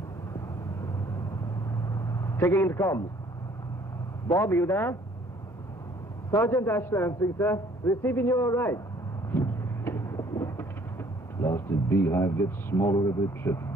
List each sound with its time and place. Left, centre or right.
1.7 s vehicle: left
4.4 s speech: left
6.4 s a man's voice: left
9.3 s a sound: left